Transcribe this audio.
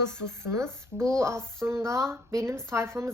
Nasılsınız? Bu aslında benim sayfamı